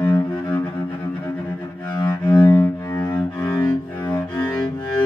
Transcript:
(no speech)